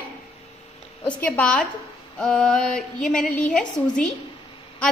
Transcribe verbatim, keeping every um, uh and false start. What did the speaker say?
उसके बाद ये मैंने ली है सूजी।